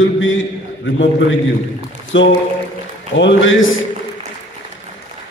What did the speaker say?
Will be remembering you. So always.